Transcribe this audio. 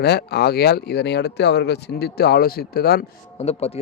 ஆகையால் இதனை அடுத்து அவர்கள் சிந்தித்து ஆலோசித்து தான் வந்து.